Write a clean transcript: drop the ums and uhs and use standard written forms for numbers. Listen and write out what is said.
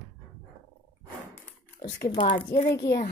उसके बाद ये देखिए।